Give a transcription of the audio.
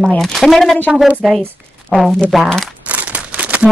Mga yan. And meron na rin siyang holes, guys. Oh, di ba?